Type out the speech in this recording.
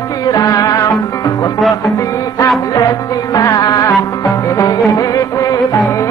الكرام وصحبي أهل السماء.